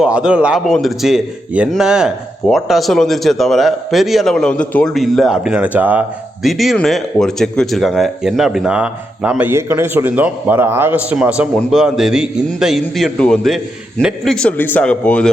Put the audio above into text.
அதில் லாபம் வந்துருச்சு, என்ன போட்டாசல் வந்துருச்சே தவிர பெரிய அளவில் வந்து தோல்வி இல்லை அப்படின்னு நினச்சா திடீர்னு ஒரு செக் வச்சுருக்காங்க. என்ன அப்படின்னா, நாம் ஏற்கனவே சொல்லியிருந்தோம், வர ஆகஸ்ட் மாதம் 9ஆம் தேதி இந்த இந்தியன் 2 வந்து நெட்ஃப்ளிக்ஸில் ரிலீஸ் ஆக போகுது.